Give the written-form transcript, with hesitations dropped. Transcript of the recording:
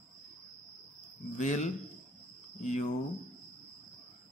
Will you